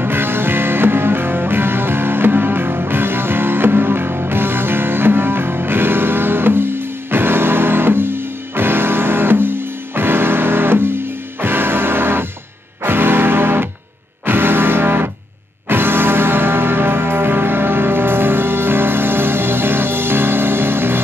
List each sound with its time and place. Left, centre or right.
0.0 s music: right